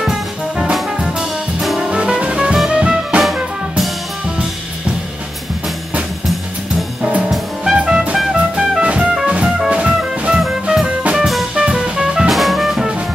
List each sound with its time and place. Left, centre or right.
0.0 s music: centre
1.8 s music: centre
7.0 s music: right
7.2 s music: centre
11.0 s music: right; by 12.8 s centre